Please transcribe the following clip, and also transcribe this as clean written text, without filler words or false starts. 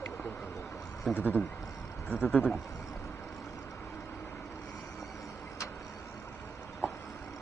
ตึงตึงตึงตึงตึงตึงตึง。